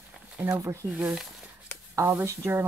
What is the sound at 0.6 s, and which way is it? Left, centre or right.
Speech, right.